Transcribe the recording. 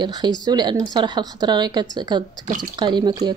الخيزو، لأنه صراحة الخضرة غير كتبقى لي ما.